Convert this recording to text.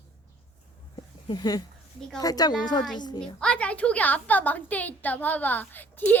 네가 살짝 웃어주세요. 아, 나 저기 아빠 막대 있다. 봐봐. 뒤에.